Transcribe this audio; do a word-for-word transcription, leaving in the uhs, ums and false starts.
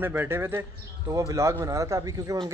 बैठे हुए थे तो वो व्लॉग बना रहा था अभी, क्योंकि मैं उनके।